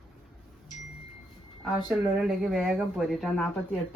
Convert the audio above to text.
ആവശ്യമുള്ളവരുണ്ടെങ്കിൽ വേഗം പോരിട്ടാ. 48.